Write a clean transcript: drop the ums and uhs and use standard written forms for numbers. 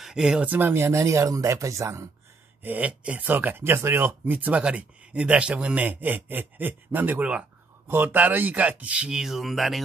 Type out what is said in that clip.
おつまみは何があるんだい、パジさん。そうか。じゃあそれを3つばかり出した分ね。なんでこれは。ホタルイカ、シーズンだね。